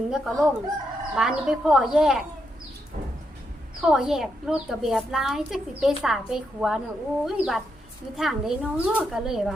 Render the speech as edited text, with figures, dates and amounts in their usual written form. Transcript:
แล้วก็ลง บาดนี้ไปพ้อแยก พ้อแยกรถก็แบบหลาย จักสิไปซ้ายไปขวาเนาะ โอ้ย วัดอยู่ทางใดน้อ ก็เลยว่